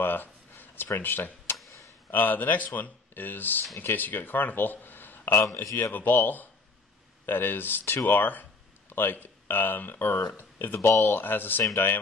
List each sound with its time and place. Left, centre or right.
0.0 s a sound: left
0.9 s speech: left
5.8 s speech: left